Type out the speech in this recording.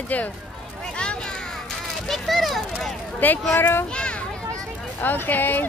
Do? Take photo over there. Take photo? Yeah. Okay.